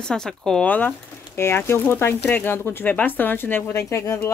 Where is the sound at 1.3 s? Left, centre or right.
Left.